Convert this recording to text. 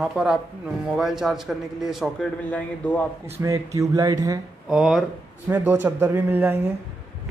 यहाँ पर आप मोबाइल चार्ज करने के लिए सॉकेट मिल जाएंगे दो आपको। इसमें एक ट्यूबलाइट है और इसमें दो चद्दर भी मिल जाएंगे।